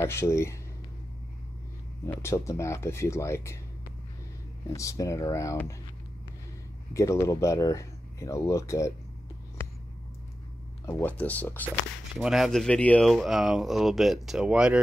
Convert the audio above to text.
Actually, tilt the map if you'd like and spin it around, get a little better, look at what this looks like. If you want to have the video a little bit wider,